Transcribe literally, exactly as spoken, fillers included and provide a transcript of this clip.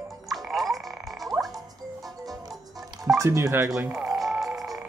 Continue haggling.